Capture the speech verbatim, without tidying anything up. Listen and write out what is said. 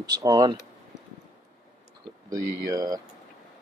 On, put the uh,